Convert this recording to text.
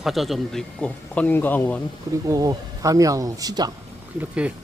과자점도 있고 건강원, 그리고 담양시장, 이렇게.